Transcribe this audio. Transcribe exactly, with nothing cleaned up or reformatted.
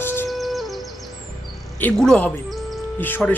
আসছে। এগুলো হবে ঈশ্বরের।